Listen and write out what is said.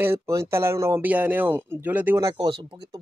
Puedo instalar una bombilla de neón. Yo les digo una cosa, un poquito.